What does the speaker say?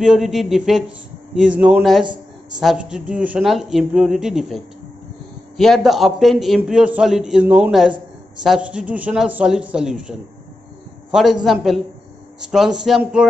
Impurity defects is known as substitutional impurity defect. Here the obtained impure solid is known as substitutional solid solution. For example, strontium chloride.